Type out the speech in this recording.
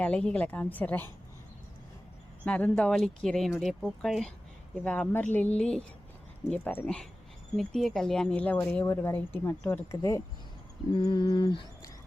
அழகிகளை காமிச்சிடுறேன். நருந்தாளி கீரையினுடைய பூக்கள். இவ அமர் லில்லி. இங்கே பாருங்கள், நித்திய கல்யாணியில் ஒரே ஒரு வெரைட்டி மட்டும் இருக்குது.